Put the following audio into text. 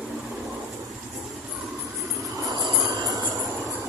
(no speech)